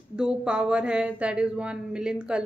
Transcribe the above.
दो पावर है, that is one Milind.